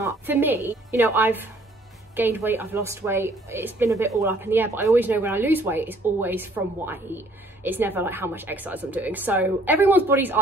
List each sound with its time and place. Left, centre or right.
0.0 s speech: centre